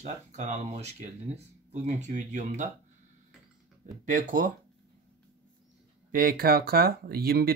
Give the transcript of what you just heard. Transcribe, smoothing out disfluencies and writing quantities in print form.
Kanalıma hoş geldiniz. Bugünkü videomda Beko BKK 21.